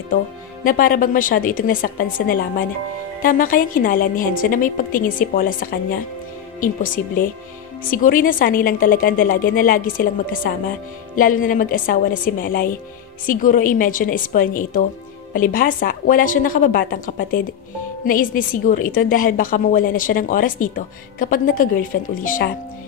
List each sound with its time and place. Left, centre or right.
0.7 s a woman's voice: left